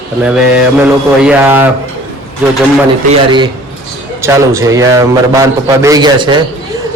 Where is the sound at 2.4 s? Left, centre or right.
Centre.